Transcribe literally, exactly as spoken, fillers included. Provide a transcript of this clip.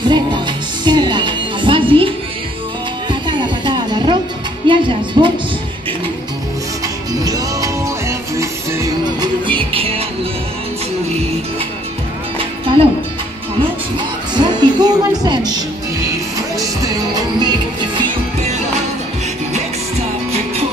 Dreta, esquerra, el bàsic, patada, patada de rock i el jazz box. Taló, taló, rock i comencem. First thing will make you feel better. Next stop, you.